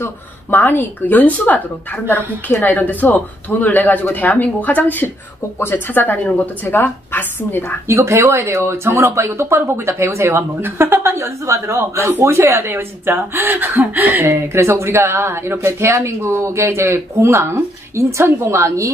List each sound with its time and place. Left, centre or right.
0.0 s speech: left
7.9 s a woman's voice: right
14.2 s a woman's voice: right